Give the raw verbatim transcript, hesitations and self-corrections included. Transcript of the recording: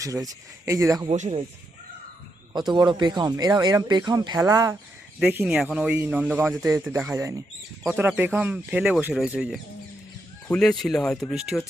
বসে রয়েছে, এই যে দেখো বসে রয়েছে, কত বড় পেখম। এরম এরম পেখম ফেলা দেখিনি এখন, ওই নন্দগাঁও যেতে যেতে দেখা যায়নি। কতটা পেখম ফেলে বসে রয়েছে, ওই যে খুলে ছিল হয়তো, বৃষ্টি হচ্ছে।